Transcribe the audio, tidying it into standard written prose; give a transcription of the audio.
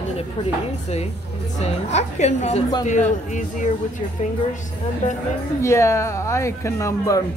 It pretty easy, it seems. I can Does it feel easier with your fingers unbuttoning? Yeah, I can unbutton.